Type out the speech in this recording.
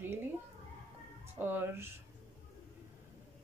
Really? Or.